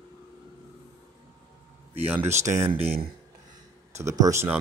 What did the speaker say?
Be understanding to the person on